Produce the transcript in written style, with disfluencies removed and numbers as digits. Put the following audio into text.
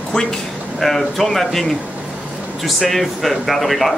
Quick tone mapping to save battery life.